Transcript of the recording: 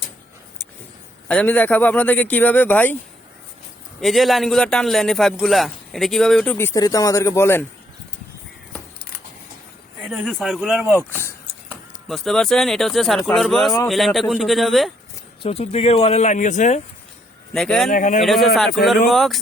আজ আমি দেখাবো আপনাদেরকে কিভাবে ভাই এই যে লাইনগুলো টানলেন, এই পাইপগুলা, এটা কিভাবে একটু বিস্তারিত আমাদেরকে বলেন। এটা হচ্ছে সার্কুলার বক্স, বুঝতে পারছেন? এটা হচ্ছে সার্কুলার বক্স। এই লাইনটা কোন দিকে যাবে? চতুর্দিকে ওয়ালের লাইন গেছে। দেখেন, এটা হচ্ছে সার্কুলার বক্স।